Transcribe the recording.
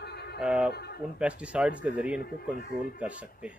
उन पेस्टिसाइड्स के ज़रिए इनको कंट्रोल कर सकते हैं।